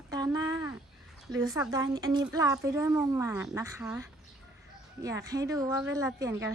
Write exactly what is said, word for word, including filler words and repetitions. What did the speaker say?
ปดาห์หน้า หรือสัปดาห์นี้อันนี้ลาไปด้วยมงหมาดนะคะ อยากให้ดูว่าเวลาเปลี่ยนกระ